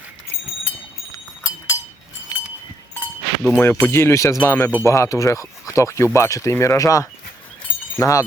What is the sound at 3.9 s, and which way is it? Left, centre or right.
Speech, left.